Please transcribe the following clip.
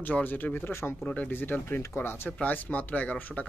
জর্জেটের ভিতরে সম্পূর্ণটা ডিজিটাল প্রিন্ট করা আছে। প্রাইস মাত্র 1100 টাকা।